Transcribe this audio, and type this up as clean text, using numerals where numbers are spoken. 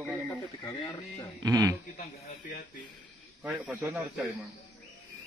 Digawe arca. Kalau kita nggak hati-hati. Kayak batuan arca emang.